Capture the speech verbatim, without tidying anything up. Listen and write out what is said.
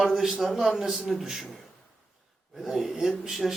Kardeşlerinin annesini düşünüyor. Ve de yetmiş yaş.